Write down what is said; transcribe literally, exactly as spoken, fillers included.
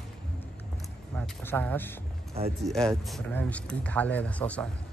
Mahad Bashaash. Aad iyo aad. Barnaamijka ciidda waxaa leedahay soo socda.